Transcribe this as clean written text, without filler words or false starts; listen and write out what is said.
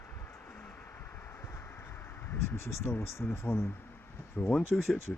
Coś mi się stało z telefonem. Wyłączył się czy?